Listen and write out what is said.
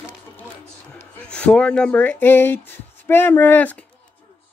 Floor number 8, spam risk.